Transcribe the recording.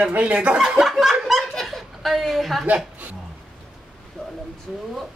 Rei le dawn. Ai ha. Le. Hlawh lam chu.